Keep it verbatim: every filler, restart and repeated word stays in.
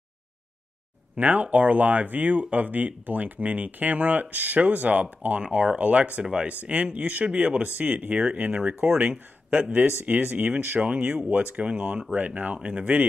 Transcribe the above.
Now our live view of the Blink Mini camera shows up on our Alexa device, and you should be able to see it here in the recording that this is even showing you what's going on right now in the video.